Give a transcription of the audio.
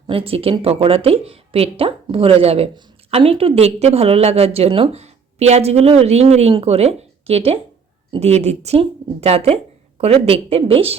মানে চিকেন পকোড়াতেই পেটটা ভরে যাবে। আমি একটু দেখতে ভালো লাগার জন্য পেঁয়াজগুলো রিং রিং করে কেটে দিয়ে দিচ্ছি, যাতে করে দেখতে বেশ।